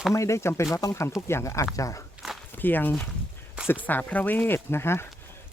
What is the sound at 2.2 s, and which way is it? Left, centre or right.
Walk, centre.